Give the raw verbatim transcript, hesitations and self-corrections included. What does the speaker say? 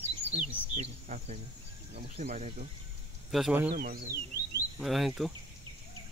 Fica, a fêmea. Não mostrei mais, né, então? Fecha mais não? Mais, né? Mas então.